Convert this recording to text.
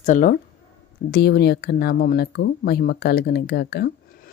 The lord. దేవుని యొక్క నామమునకు మహిమ కలుగును గాక.